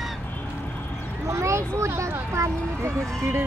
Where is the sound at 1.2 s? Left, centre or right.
Right.